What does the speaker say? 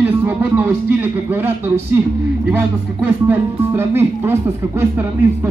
Свободного стиля, как говорят на Руси. Неважно, с какой страны, просто с какой стороны.